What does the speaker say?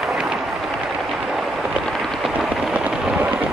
(no speech)